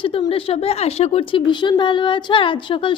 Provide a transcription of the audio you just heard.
তোমরা সবাই? আশা করছি ভীষণ ভালো আছো। আর আজ সকাল